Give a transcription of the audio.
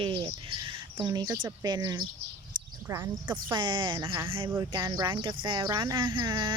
ต ตรงนี้ก็จะเป็น ร้านกาแฟนะคะ ให้บริการร้านกาแฟร้านอาหา